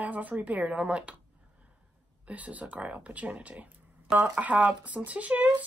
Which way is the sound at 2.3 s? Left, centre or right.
Right.